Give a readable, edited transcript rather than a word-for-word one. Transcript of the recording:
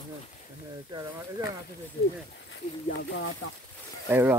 Ẹ rọra.